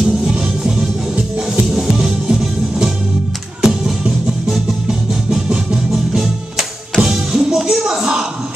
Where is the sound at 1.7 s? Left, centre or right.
Centre.